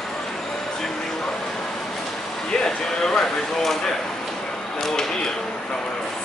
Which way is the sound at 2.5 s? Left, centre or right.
Centre.